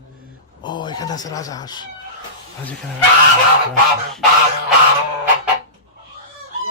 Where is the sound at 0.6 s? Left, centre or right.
Centre.